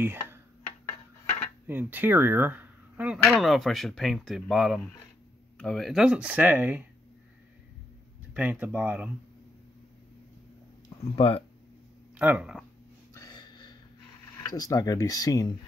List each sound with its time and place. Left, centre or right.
0.0 s mechanisms: centre
1.7 s speech: centre
8.3 s speech: centre
11.1 s speech: left
12.2 s speech: centre
13.1 s a sound: centre
14.5 s speech: centre